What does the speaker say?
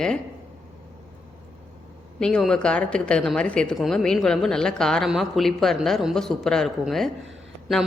நீங்கள் உங்கள் காரத்துக்கு தகுந்த மாதிரி சேர்த்துக்கோங்க. மீன் குழம்பு நல்லா காரமாக புளிப்பாக இருந்தால் ரொம்ப சூப்பராக இருக்குங்க. நான்